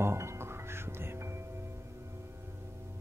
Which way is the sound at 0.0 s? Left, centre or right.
Right.